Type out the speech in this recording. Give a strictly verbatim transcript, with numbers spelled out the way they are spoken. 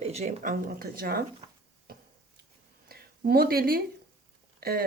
Anlatacağım. Modeli.